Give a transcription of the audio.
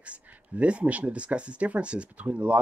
This Mishnah discusses differences between the laws